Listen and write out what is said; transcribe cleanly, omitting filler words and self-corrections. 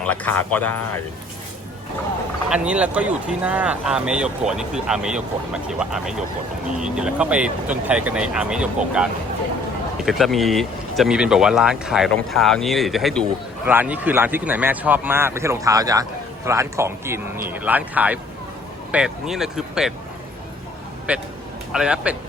ราคาก็ได้ อันนี้เราก็อยู่ที่หน้าอาเมโยโกะนี่คืออาเมโยโกะมาเขียนว่าอาเมโยโกะตรงนี้เดี๋ยวเราเข้าไปผจญภัยกันในอาเมโยโกะกัน นี่ก็จะมีเป็นแบบว่าร้านขายรองเท้านี่เดี๋ยวจะให้ดูร้านนี้คือร้านที่คุณนายแม่ชอบมากไม่ใช่รองเท้าจ้ะร้านของกินนี่ ร้านขาย เป็ดนี่เลยคือเป็ด เป็ดอะไรนะเป็ด